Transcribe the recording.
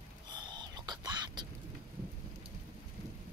Oh, look at that.